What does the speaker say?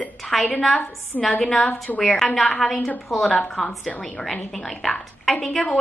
Tight enough, snug enough to where I'm not having to pull it up constantly or anything like that. I think I've